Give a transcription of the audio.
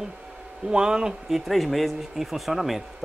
Um ano e 3 meses em funcionamento.